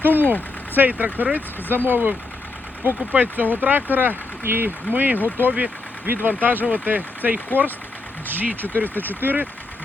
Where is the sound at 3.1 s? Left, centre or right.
Right.